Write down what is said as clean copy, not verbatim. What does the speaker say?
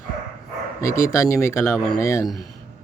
Makikita nyo may kalawang na yan.